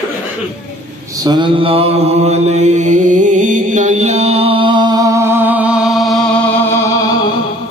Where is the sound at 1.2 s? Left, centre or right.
Centre.